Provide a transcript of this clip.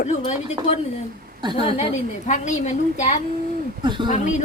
ลูกเลยมีแต่คน เท่านั้นแหละดิเนี่ยพักนี่มันลุงจันทร์พักนี่